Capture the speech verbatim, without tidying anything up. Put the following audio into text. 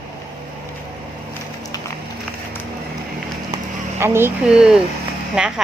อันนี้คือนะคะ